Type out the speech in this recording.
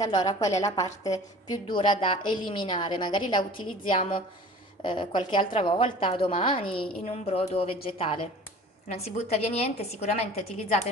Allora quella è la parte più dura da eliminare, magari la utilizziamo qualche altra volta, domani, in un brodo vegetale. Non si butta via niente, sicuramente utilizzate.